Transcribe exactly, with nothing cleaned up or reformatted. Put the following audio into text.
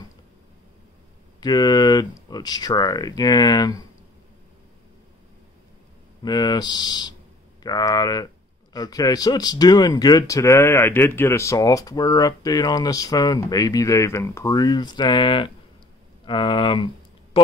Good. Let's try again. Miss. Got it. Okay, so it's doing good today. I did get a software update on this phone. Maybe they've improved that. Um,